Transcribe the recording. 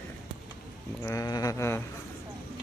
Mga.